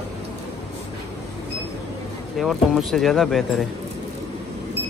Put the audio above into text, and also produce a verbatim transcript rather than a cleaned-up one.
Flavour तो मुझसे ज़्यादा बेहतर है।